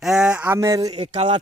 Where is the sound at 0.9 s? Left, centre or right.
Right.